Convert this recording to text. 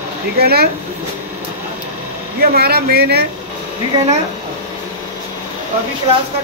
ठीक है ना। ये हमारा मेन है, ठीक है ना। अभी क्लास का।